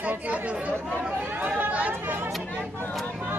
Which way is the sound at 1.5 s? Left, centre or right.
Right.